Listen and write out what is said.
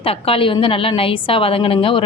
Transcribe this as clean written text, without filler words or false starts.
தக்காளி வந்து நல்லா நைஸாக வதங்கணுங்க. ஒரு